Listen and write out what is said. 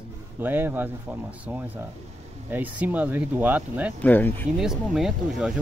Leva as informações em cima às vezes do ato, né? E nesse momento, Jorge,